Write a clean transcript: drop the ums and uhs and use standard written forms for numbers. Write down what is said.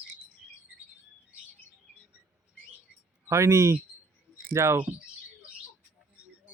হয়নি, যাও।